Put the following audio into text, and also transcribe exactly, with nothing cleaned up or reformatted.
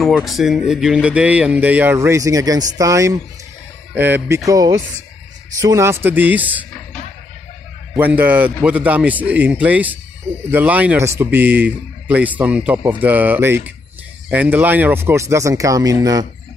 Works in during the day, and they are racing against time uh, because soon after this, when the water dam is in place, the liner has to be placed on top of the lake, and the liner, of course, doesn't come in uh,